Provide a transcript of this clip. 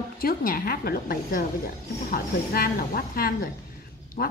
Trước nhà hát vào lúc 7 giờ. Bây giờ chúng ta hỏi thời gian là what time rồi. What.